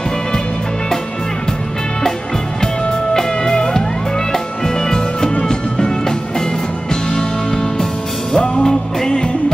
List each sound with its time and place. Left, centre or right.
2.6 s music: left